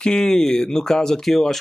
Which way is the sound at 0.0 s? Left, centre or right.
Centre.